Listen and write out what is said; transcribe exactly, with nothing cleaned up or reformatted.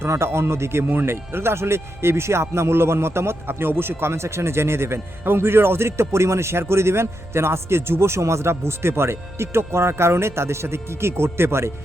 ঘটনাটা অন্যদিকে মোড় নেই। আসলে এই বিষয়ে আপনার মূল্যবান মতামত আপনি অবশ্যই কমেন্ট সেকশনে জানিয়ে দেবেন এবং ভিডিওর অতিরিক্ত পরিমাণে শেয়ার করে দেবেন, যেন আজকে যুব সমাজরা বুঝতে পারে টিকটক করার কারণে তাদের সাথে কি কি করতে পারে।